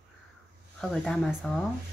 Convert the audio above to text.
흙을 담아서.